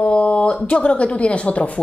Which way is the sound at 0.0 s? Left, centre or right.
Left.